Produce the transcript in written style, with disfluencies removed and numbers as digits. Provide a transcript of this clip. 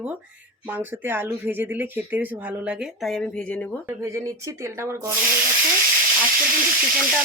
মাংসতে আলু ভেজে দিলে খেতে বেশ ভালো লাগে, তাই আমি ভেজে নেব। ভেজে নিচ্ছি, তেলটা আমার গরম হয়ে গেছে। আজকের কিন্তু চিকেনটা।